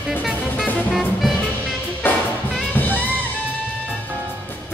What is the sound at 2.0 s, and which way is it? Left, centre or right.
Music, left.